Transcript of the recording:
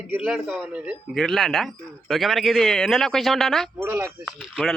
గిర్లాండ్ కావాలి ఇది. గిర్లాండా? ఓకే, మనకి ఇది ఎన్ని లొకేషన్ ఉంటానా? మూడో లాక్టేషన్. మూడో.